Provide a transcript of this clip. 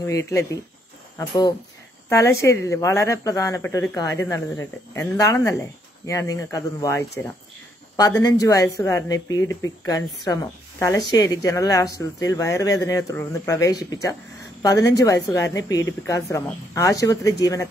വീട്ടിലെത്തി. അപ്പോൾ തലശ്ശേരിയിൽ വളരെ പ്രധാനപ്പെട്ട ഒരു കാര്യം നടന്നിട്ടുണ്ട്. എന്താണെന്നല്ലേ, ഞാൻ നിങ്ങൾക്കതൊന്ന് വായിച്ചുതരാം. 15 വയസ്സുകാരനെ പീഡിപ്പിക്കാൻ ശ്രമം. തലശ്ശേരി ജനറൽ ആശുപത്രിയിൽ വയറുവേദനയെ തുടർന്ന് പ്രവേശിപ്പിച്ച 15 വയസ്സുകാരനെ പീഡിപ്പിക്കാൻ ശ്രമം. ആശുപത്രി ജീവനക്കാർ.